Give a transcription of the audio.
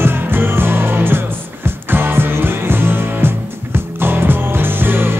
Girl just constantly up on the shelf.